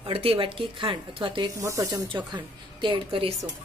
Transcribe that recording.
અડધી વાટકી ખાંડ અથવા તો એક મોટો ચમચો ખાંડ તે એડ કરીશું.